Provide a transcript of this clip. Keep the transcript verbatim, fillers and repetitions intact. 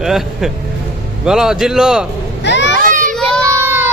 বলো জিল্লো।